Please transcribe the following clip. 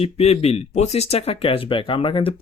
Pay বিল 25 টাকা cashback. আমরা কিন্তু